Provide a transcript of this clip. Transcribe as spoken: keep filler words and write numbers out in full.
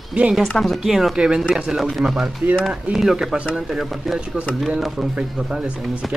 Bien, ya estamos aquí en lo que vendría a ser la última partida. Y lo que pasó en la anterior partida, chicos, olvídenlo, fue un fake total, es, ni siquiera.